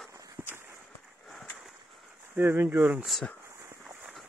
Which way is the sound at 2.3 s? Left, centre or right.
Right.